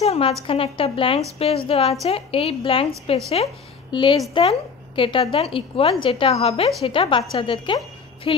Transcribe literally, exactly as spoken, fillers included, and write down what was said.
আর মাঝখানে একটা blank space দেওয়া আছে। এই ব্ল্যাঙ্ক স্পেসে less than, greater than, equal যেটা হবে সেটা বাচ্চাদেরকে ফিল।